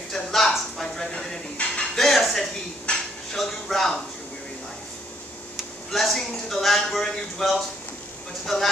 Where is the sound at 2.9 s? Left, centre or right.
Left.